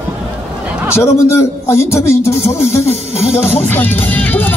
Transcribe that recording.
자, 여러분들, 인터뷰, 저는 인터뷰, 내가 선수도 아닌데.